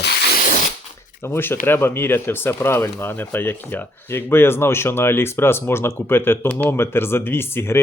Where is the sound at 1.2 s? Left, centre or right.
Left.